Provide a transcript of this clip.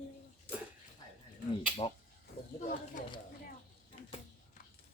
นี่บล็อก ไม่ได้เอา